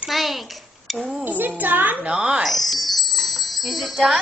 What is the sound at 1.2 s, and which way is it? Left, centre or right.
Music, right.